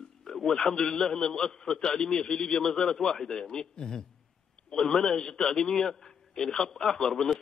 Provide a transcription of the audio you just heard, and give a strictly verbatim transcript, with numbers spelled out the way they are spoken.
والحمد لله أن المؤسسة التعليمية في ليبيا ما زالت واحدة يعني، والمناهج التعليمية يعني خط أحمر بالنسبة.